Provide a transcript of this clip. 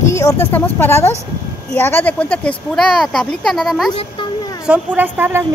Aquí ahorita estamos parados y haga de cuenta que es pura tablita nada más. Pura tabla. Son puras tablas.